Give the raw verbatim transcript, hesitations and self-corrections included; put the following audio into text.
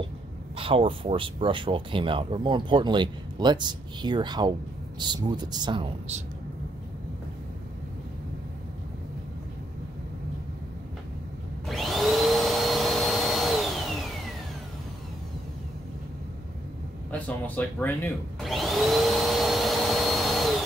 Powerforce brush roll came out, or more importantly, let's hear how smooth it sounds. That's almost like brand new.